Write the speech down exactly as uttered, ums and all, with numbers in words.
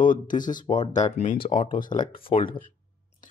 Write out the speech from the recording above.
So this is what that means, auto select folder.